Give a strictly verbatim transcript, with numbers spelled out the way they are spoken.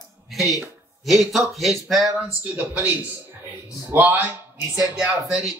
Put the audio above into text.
He, he took his parents to the police. Why? He said they are very